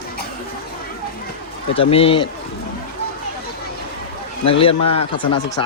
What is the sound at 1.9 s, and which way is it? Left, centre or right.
Speech, centre.